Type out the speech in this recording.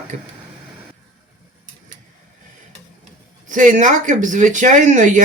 Цей накип, звичайно, я